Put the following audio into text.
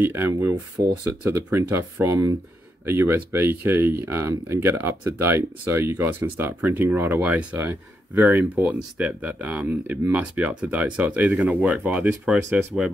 And we'll force it to the printer from a USB key and get it up to date so you guys can start printing right away. So very important step that it must be up to date. So it's either going to work via this process whereby